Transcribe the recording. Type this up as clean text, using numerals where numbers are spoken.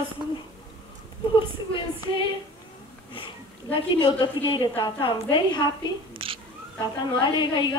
Obosio bw'ense eye. Lakini ototigeire tata, I'm very happy. Tata noare iga iga.